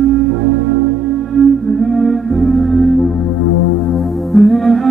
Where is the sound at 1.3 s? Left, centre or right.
Centre.